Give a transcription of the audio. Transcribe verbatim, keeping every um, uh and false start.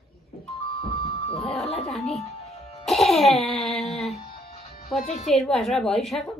भयो होला जाने, पच्चिस तिस वर्ष भइसक्यो।